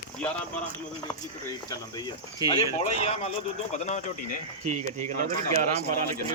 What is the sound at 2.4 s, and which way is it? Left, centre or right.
Speech, left.